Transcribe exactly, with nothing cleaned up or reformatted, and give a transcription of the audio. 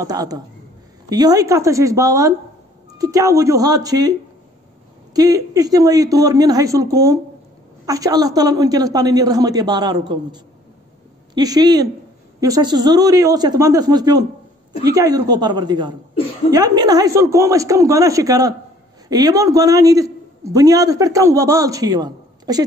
عطا۔ یِہے کتھ ٲسۍ أسۍ باوان کہِ کیٛاہ وجوہات چھِ کہِ اجتمٲعی طور من حیث القوم اَسہِ چھُ اللہ تعالیٰ ہن وٕنکیٚنس پنٕنۍ یہِ رحمتِ باران رُکٲومٕژ۔ یہِ شیٖن یُس اَسہِ ضروٗری اوس یتھ ونٛدس منٛز پیوٚن، یہِ کیٛازِ رُکو پروردگارن؟ یا من حیث القوم أسۍ کم گۄناہ چھِ کران، یِمن گۄناہن ہٕنٛدِس بُنیادس پٮ۪ٹھ کم وبال چھِ یِوان۔ أسۍ۔